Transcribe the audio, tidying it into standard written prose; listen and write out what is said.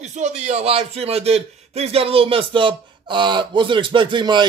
You saw the live stream I did. Things got a little messed up. Wasn't expecting my